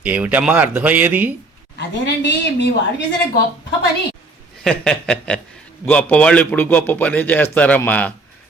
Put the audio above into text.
ఏమిటమ్మా అర్థమయ్యేది? అదేనండి, మీ వాడు చేసిన గొప్ప పని. గొప్పవాళ్ళు ఇప్పుడు గొప్ప పనే చేస్తారమ్మా.